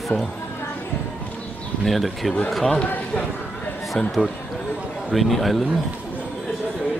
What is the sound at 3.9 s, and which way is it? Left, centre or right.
Speech, centre.